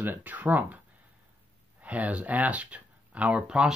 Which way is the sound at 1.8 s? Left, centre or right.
Right.